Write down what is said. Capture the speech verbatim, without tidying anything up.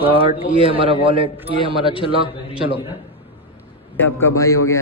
Card, ये हमारा wallet, ये हमारा छल्ला। चलो, ये आपका भाई हो गया।